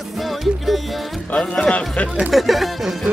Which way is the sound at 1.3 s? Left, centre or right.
Centre.